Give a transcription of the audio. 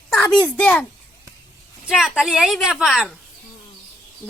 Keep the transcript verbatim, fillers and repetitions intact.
তাবিজ দেন। আচ্ছা, তাহলে এই ব্যাপার।